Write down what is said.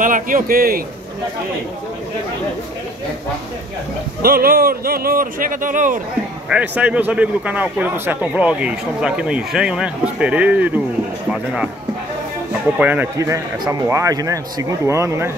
Fala aqui, ok. Dolor, dolor, chega dolor. É isso aí, meus amigos do canal Coisa do Sertão Vlog. Estamos aqui no Engenho, né? Dos Pereiros, acompanhando aqui, né? Essa moagem, né? Segundo ano, né?